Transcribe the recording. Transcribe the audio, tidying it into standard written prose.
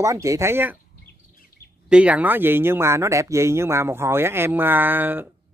Bác anh chị thấy á, tuy rằng nó gì nhưng mà nó đẹp gì, nhưng mà một hồi á em.